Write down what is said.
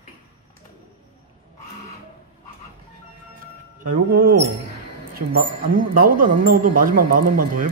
자, 요거 지금 안 나오든 안 나오든 마지막 10,000원만 더.